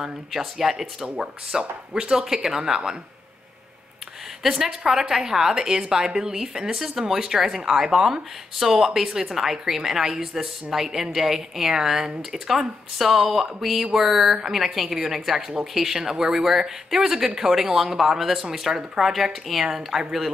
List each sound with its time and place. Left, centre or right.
0.4 s speech: centre
1.1 s a woman's voice: centre
4.4 s a woman's voice: centre